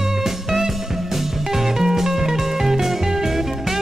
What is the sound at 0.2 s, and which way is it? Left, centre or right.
Music, centre.